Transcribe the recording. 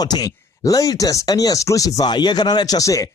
Ɔden latest ɛne exclusive a yɛka no kyerɛ sɛ.